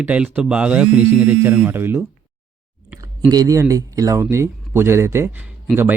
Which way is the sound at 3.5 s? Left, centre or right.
Right.